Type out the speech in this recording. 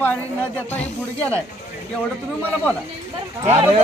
पाणी न देता हे पुढे गेलाय, एवढं तुम्ही मला बोला.